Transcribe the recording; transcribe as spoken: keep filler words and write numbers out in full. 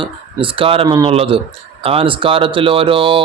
നിസ്കാരമെന്നുള്ളത്. ആ നിസ്കാരത്തിൽ ഓരോ.